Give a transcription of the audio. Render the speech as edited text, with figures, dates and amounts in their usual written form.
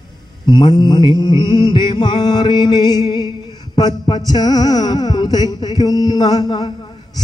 മണ്ണിന്റെ മാറിനെ പച്ച പുതയ്ക്കുന്ന.